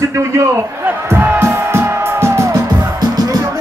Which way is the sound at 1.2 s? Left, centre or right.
Right.